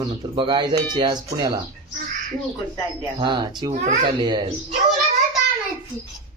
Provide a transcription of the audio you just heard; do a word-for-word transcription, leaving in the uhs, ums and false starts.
म्हणून तर बघा, आई जायची आज पुण्याला. हा, चिवकडे चालली आहे.